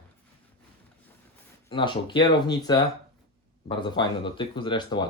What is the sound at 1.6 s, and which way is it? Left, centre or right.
Speech, centre.